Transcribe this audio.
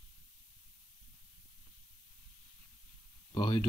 Boyd.